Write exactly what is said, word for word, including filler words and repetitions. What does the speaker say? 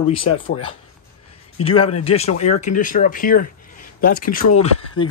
Reset for you. You do have an additional air conditioner up here. That's controlled. The